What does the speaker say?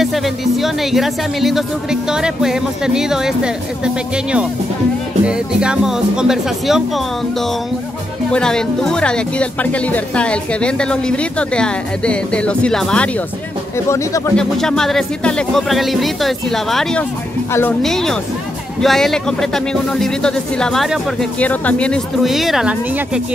Bendiciones y gracias a mis lindos suscriptores, pues hemos tenido este pequeño, digamos, conversación con don Buenaventura de aquí del Parque Libertad, el que vende los libritos de los silabarios. Es bonito porque muchas madrecitas le compran el librito de silabarios a los niños. Yo a él le compré también unos libritos de silabarios porque quiero también instruir a las niñas que quieren.